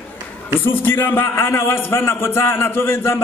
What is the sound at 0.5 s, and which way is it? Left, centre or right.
A man's voice, left.